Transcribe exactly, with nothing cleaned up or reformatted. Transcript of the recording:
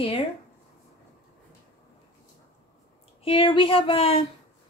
Here, here we have a